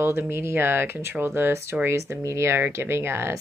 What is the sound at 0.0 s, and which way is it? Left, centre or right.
Speech, right.